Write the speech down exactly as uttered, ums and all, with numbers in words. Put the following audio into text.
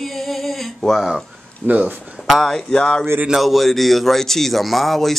Yeah. Wow. Enough. Alright, y'all already know what it is, right? Cheese, I'm always.